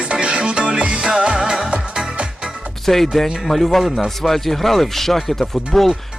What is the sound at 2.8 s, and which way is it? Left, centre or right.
Speech, centre.